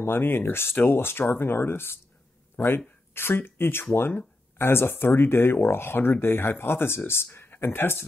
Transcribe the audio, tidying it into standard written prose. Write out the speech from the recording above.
Money and you're still a starving artist, right? Treat each one as a 30-day or 100-day hypothesis and test it.